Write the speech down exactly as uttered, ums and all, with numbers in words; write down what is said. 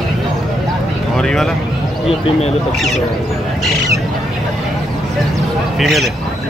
और ये वाला? ये फीमेल है, पच्चीस सौ। फीमेल है।